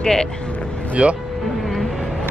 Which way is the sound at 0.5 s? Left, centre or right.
Left.